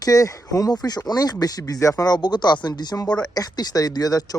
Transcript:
কে home office অনেক বেশি busy, আপনারা অবগত আছেন। ডিসেম্বর 31 তারিখ 2024।